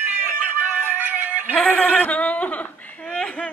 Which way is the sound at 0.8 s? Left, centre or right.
Right.